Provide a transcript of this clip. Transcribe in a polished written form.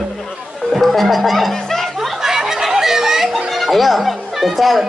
Ayo, jajal.